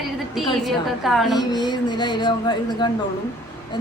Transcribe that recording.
TV ഒക്കെ കാണും. TV ഇരുന്ന് ഇരുന്ന് കണ്ടോളും.